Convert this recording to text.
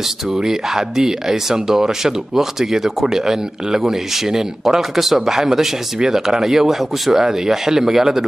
Dastuuri haddii aysan doorashadu wakhtigeeda ku dhicin laguna heshiinin. Qoraalka ka soo baxay Madasha Xisbiyada Qaran ayaa wuxuu kusoo aadaya xilli magaalada.